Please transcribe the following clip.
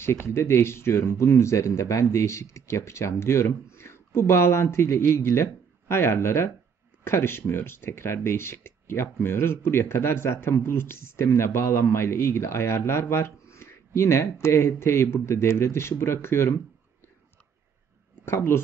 Şekilde değiştiriyorum. Bunun üzerinde ben değişiklik yapacağım diyorum. Bu bağlantı ile ilgili ayarlara karışmıyoruz. Tekrar değişiklik yapmıyoruz. Buraya kadar zaten bulut sistemine bağlanmayla ilgili ayarlar var. Yine DHT'yi burada devre dışı bırakıyorum. Kablosuz.